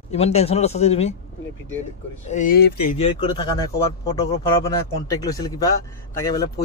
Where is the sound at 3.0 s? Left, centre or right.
Centre.